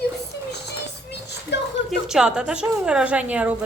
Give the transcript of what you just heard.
Всю жизнь мечтала. Дівчата, та що ви вираження робите?